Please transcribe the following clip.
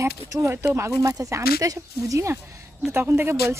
হ্যাঁ প্রচুর হয়তো মাগুর মাছ আছে, আমি তো এসব বুঝি না, কিন্তু তখন থেকে বলছি।